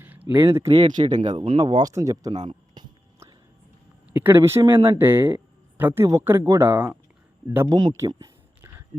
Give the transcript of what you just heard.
లేనిది క్రియేట్ చేయడం కాదు, ఉన్న వాస్తవం చెప్తున్నాను. ఇక్కడ విషయం ఏంటంటే ప్రతి ఒక్కరికి కూడా డబ్బు ముఖ్యం.